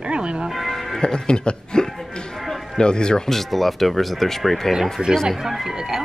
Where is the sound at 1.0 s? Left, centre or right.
Left.